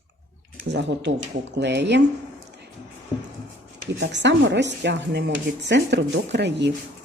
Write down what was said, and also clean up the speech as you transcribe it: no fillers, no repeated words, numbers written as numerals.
Заготовку клеєм. І так само розтягнемо від центру до країв.